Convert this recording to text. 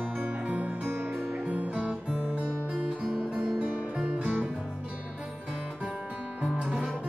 (no speech)